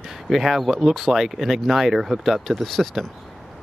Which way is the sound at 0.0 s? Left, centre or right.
Centre.